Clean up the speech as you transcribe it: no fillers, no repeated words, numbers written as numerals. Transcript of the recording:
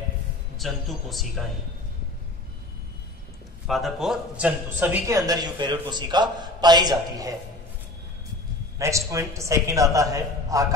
जंतु कोशिकाएं। पादप और जंतु सभी के अंदर यूकैरियोट कोशिका पाई जाती है। Next point second आता है आकार।